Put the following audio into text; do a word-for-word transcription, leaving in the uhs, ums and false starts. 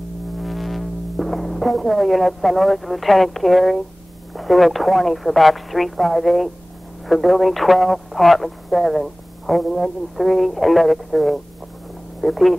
Attention all units, on orders of Lieutenant Carey, signal twenty for box three five eight, for building twelve, apartment seven, holding engine three and medic three. Repeat.